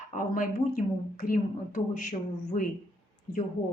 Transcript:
А в майбутньому, крім того, що ви його